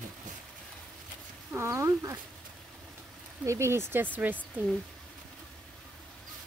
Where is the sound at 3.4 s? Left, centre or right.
Right.